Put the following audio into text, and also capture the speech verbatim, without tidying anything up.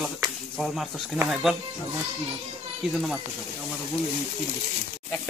বল মারছস কিনা নাই বল, কি জন্য মারছস? আমার বোন চুরি করছে। একটা।